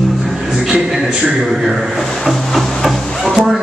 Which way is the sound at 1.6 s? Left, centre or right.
Centre.